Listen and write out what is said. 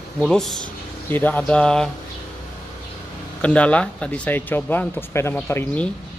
Mulus, tidak ada kendala. Tadi saya coba untuk sepeda motor ini.